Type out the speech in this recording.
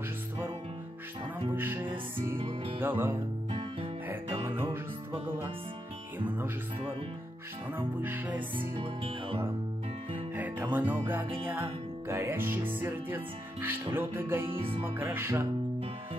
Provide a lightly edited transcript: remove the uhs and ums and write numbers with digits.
Множество рук, что нам высшая сила дала. Это множество глаз и множество рук, что нам высшая сила дала. Это много огня, горящих сердец, что лед эгоизма кроша.